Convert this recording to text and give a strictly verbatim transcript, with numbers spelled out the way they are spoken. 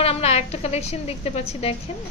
আমরা আরেকটা কালেকশন দেখতে পাচ্ছি, দেখেন।